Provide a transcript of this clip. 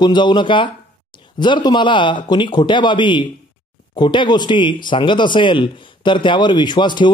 जाऊ नका. जर तुम्हाला कोणी खोट्या बाबी, खोट्या गोष्टी सांगत असेल तर त्यावर विश्वास ठेवू.